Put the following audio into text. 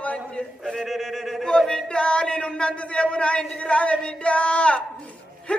ఓ బిడ్డ, నేనున్నంతసేపు నా ఇంటికి రావే బిడ్డ.